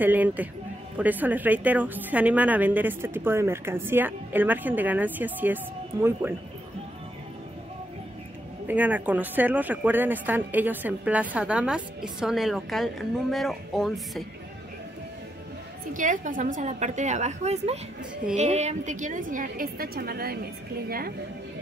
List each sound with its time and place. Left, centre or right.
0.0 s speech: centre
8.6 s speech: centre
15.9 s a woman's voice: right